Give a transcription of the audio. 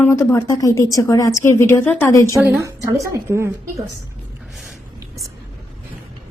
মতো ভর্তা খাইতে ইচ্ছে করে, আজকের ভিডিওটা তাদের জন্য। না ঝাল হইছে অনেক? কি কস?